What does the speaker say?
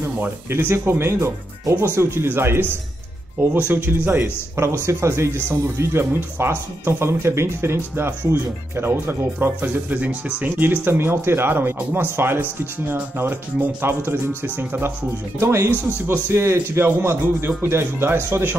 Memória. Eles recomendam ou você utilizar esse, ou você utiliza esse. Para você fazer a edição do vídeo é muito fácil. Estão falando que é bem diferente da Fusion, que era outra GoPro que fazia 360, e eles também alteraram algumas falhas que tinha na hora que montava o 360 da Fusion. Então é isso, se você tiver alguma dúvida e eu puder ajudar, é só deixar